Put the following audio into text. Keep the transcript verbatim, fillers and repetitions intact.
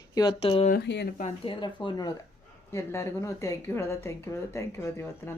ಇವತ್ತು ಏನಪ್ಪ ಅಂತ ಹೇಳಿದ್ರೆ, ಫೋನೊಳಗೆ ಎಲ್ಲರಿಗೂ thank you ಹೇಳ್ದೆ, thank you ಹೇಳ್ದೆ, thank you ಹೇಳ್ದೆ ಇವತ್ತು ನಾನು.